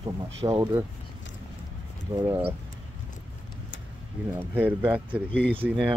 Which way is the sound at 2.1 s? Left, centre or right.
Centre.